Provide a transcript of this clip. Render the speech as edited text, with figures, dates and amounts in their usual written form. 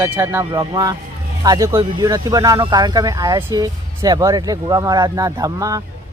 આજના બ્લોગમાં આજે કોઈ વિડીયો નથી બનાવવાનો, કારણ કે અમે આવ્યા છીએ શેભર એટલે ગોગા મહારાજના ધામમાં.